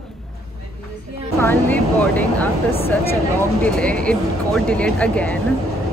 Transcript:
Finally boarding after such a long delay. It got delayed again.